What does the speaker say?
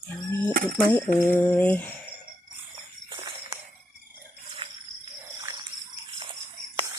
ยังมีอีกไหมเอ่ย